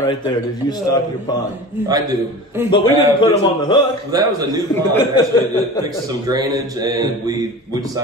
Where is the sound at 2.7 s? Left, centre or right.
Centre.